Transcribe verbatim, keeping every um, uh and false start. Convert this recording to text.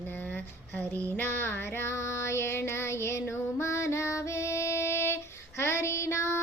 ಹರಿನಾರಾಯಣ ಎನು ಮನವೇ ಹರಿನಾ.